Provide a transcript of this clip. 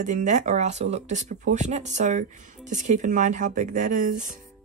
Than that, or else it'll look disproportionate. So just keep in mind how big that is.